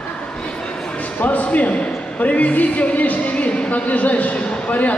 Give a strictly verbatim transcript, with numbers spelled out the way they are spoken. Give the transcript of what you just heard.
Спортсмен, приведите внешний вид в надлежащий порядок.